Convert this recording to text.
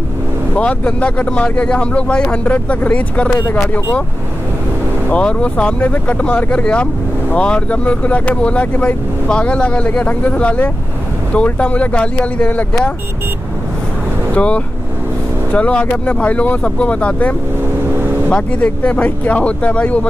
बहुत गंदा कट मार के गया। हम लोग भाई 100 तक रीच कर रहे थे गाड़ियों को और वो सामने से कट मार कर गया। और जब मैं उसको जाके बोला कि भाई पागल आगल है क्या, ढंग से चला ले, तो उल्टा मुझे गाली वाली देने लग गया। तो चलो आगे अपने भाई लोगों को सबको बताते हैं, बाकी देखते हैं भाई क्या होता है भाई। वो।